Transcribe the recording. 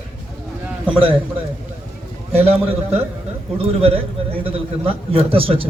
നമ്മുടെ ഏലാമുറി തൊട്ട് കൊടൂര് വരെ നീണ്ടു നിൽക്കുന്ന ഈ ഒറ്റ സ്ട്രെച്ച്.